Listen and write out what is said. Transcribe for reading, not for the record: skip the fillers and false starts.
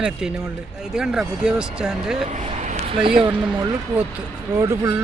എത്തി മുകളിൽ. ഇത് കണ്ട പുതിയ bus stand, fly ഓവറിന്റെ മുകളിൽ പോത്ത്, റോഡ് ഫുള്ള്.